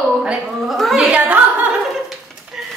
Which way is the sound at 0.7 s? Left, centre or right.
Centre.